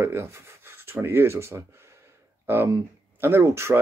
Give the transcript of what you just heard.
20 years or so. And they're all